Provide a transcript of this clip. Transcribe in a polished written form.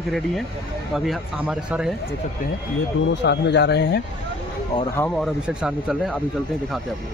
Ready है। तो अभी हमारे सर है, देख सकते हैं, ये दोनों साथ में जा रहे हैं और हम और अभिषेक साथ में चल रहे हैं। अभी चलते हैं, दिखाते हैं आपको।